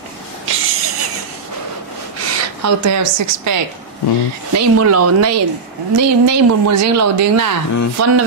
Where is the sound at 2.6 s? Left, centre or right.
Right.